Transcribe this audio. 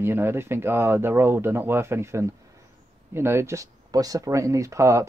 You know, they think, oh, they're old, they're not worth anything. You know, just by separating these parts.